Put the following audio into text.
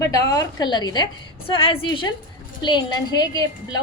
Dark colour ಇದೆ. So as usual plane. ನಾನು ಹೇಗೆ ಬ್ಲೌಸ್.